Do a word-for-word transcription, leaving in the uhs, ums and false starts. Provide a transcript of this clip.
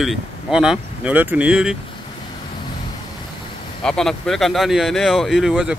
Hili. Umeona eneo letu ni hili hapa, nakupeleka ndani ya eneo ili uweze.